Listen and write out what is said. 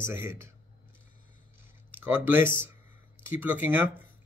Ahead. God bless. Keep looking up.